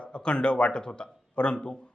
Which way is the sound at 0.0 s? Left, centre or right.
Left.